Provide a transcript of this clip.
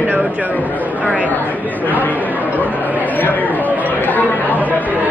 No joke. All right.